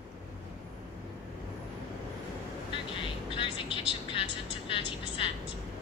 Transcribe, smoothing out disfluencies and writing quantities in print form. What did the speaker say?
Okay, closing kitchen curtain to 30%.